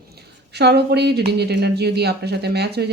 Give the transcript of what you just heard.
সর্বোপরি রিডিংয়ের এনার্জি যদি আপনার সাথে ম্যাচ হয়ে